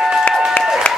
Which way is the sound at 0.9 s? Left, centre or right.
Left.